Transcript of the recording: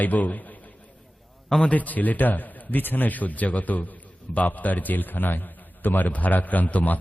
আমাদের ছেলেটা বিছানায় শয্যাগত, বাপ তার জেলখানায়, তোমার ভারাক্রান্ত মাথা।